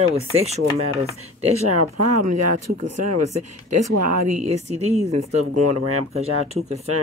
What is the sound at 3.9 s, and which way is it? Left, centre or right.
Speech, right.